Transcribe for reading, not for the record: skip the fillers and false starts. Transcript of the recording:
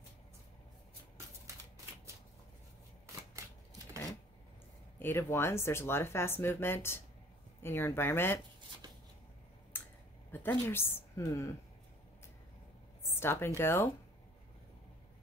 Okay. Eight of Wands. There's a lot of fast movement in your environment. But then there's, stop and go.